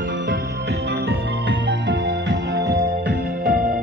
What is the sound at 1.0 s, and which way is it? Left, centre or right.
Music, right.